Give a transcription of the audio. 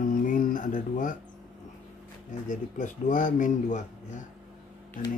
Min ada 2 ya, jadi plus 2 min 2 ya. Dan